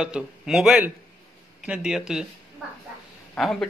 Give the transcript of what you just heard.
तो मोबाइल किसने दिया तुझे? हाँ बेटा।